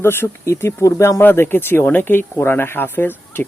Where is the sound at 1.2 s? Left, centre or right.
Left.